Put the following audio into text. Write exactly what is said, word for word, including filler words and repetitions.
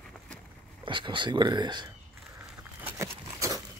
Let's go see what it is.